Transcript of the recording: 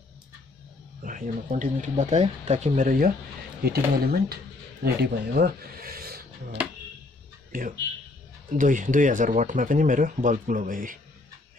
यो म कन्टिन्युटी बताएँ ताकि मेरो यो heating element ready भयो हो। यो 2000 वाटमा पनि मेरो बल्ब ग्लो भयो।